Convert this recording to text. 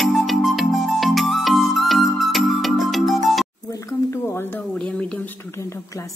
Welcome to all the Odia medium student of class.